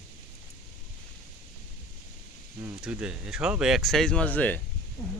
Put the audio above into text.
তুই দে, এসব এক সাইজ মাছ যে।